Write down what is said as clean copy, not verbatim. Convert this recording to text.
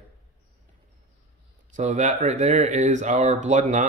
So that right there is our Bloodknot.